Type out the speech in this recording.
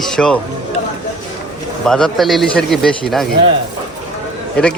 বাজার তাহলে ইলিশের কি বেশি নাকি? এটা কি?